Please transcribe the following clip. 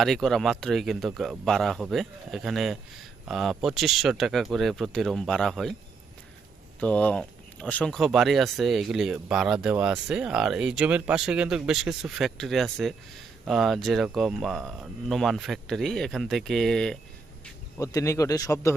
বাড়ি করা মাত্রই কিন্তু ভাড়া হবে। এখানে 2500 টাকা করে প্রতি রুম ভাড়া হয়। তো অসংখ্য বাড়ি আছে, এগুলি ভাড়া দেওয়া আছে। আর এই জমির পাশে কিন্তু বেশ কিছু ফ্যাক্টরি আছে, যেরকম নোমান ফ্যাক্টরি, এখান থেকে অতি নিকটে শব্দ।